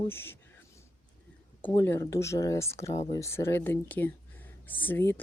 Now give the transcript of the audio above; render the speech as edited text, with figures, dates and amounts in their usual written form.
Кущ. Колір дуже яскравий, всерединки світлий.